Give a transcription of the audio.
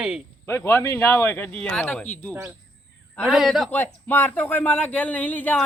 ભાઈ, ખોમી ના હોય કદી એ ના આ તો હોય. કીધું. અરે એ તો કોઈ માર તો કોઈ મારા ઘેર નહીં લઈ જવા.